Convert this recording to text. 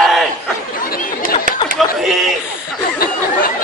Sophie!